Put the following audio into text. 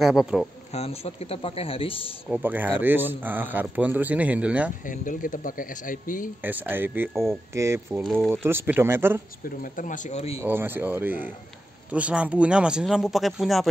Apa, bro? Handspot kita pakai Haris. Oh, pakai Haris, karbon. Terus ini handle-nya? Handle kita pakai SIP. SIP, oke, bolo. Terus speedometer? Speedometer masih ori. Oh, masih ori. Terus lampunya, Mas, ini lampu pakai punya apa?